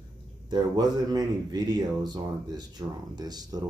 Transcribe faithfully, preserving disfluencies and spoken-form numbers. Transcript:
There wasn't many videos on this drone, this little